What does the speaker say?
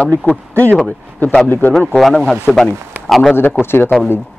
তাবলীগ করতেই হবে, কিন্তু তাবলীগ করবেন কোরআন এবং হাদিসের বাণী। আমরা যেটা করছি এটা তাবলীগ।